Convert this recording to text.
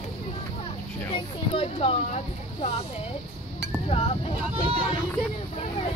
Good dog. Drop it. Drop it.